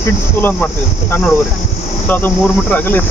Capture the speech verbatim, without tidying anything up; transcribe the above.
Kids pool ಅಂತ ಮಾಡ್ತೀವಿ ಸಣ್ಣ ಹುಡುಗರಿಗೆ. ಸೊ ಅದು ಮೂರು ಮೀಟರ್ ಅಗಲ.